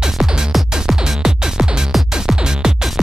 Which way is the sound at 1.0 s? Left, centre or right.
Centre.